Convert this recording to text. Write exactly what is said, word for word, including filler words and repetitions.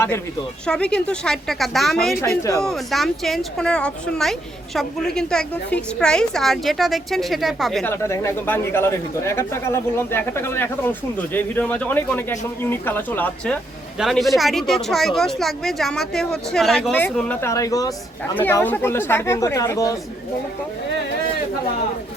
আগের ভিতর। সবই কিন্তু ষাট টাকা দামের, কিন্তু ষাট টাকা। দাম চেঞ্জ করার অপশন নাই, সবগুলো কিন্তু একদম ফিক্সড প্রাইস, আর যেটা দেখছেন সেটাই পাবেন। এই কালারটা দেখেন, একদম বাঙ্গি কালারের ভিতর। এক একটা কালার বললাম তো, এক একটা কালার এক একটা অনেক সুন্দর। যে ভিডিওর মাঝে অনেক অনেক একদম ইউনিক কালার চলে আসছে, যারা নেবেন একটু দ্রুত order শাড়িতে ছয় গজ করতে হবে। লাগবে, জামাতে হচ্ছে লাগবে আড়াই গজ, রন্নাতে আড়াই গজ, আমরা গাউন করলে সাড়ে তিন গজ, চার গজ। বলো তো।